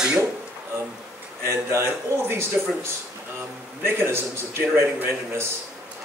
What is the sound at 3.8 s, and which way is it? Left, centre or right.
Speech, right.